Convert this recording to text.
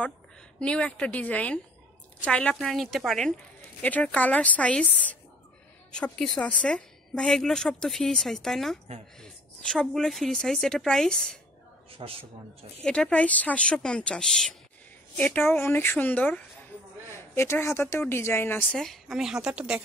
New একটা design, চাইলে আপনারা নিতে পারেন। এটার কালার, সাইজ সব কিছু আছে। ভাই, এগুলো সব তো ফ্রি সাইজ, তাই না? হ্যাঁ, সবগুলো ফ্রি সাইজ। এটা প্রাইস 750। এটা প্রাইস 750। এটাও অনেক সুন্দর। এটার হাতাতেও ডিজাইন আছে। আমি হাতাটা দেখা।